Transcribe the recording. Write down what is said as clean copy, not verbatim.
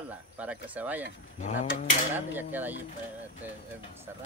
Para que se vayan. Y la grande ya queda ahí encerrada.